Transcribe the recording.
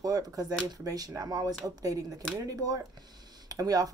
Board, because that information, I'm always updating the community board. And we